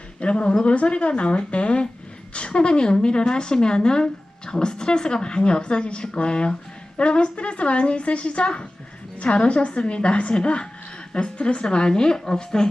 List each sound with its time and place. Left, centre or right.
0.2 s a woman's voice: left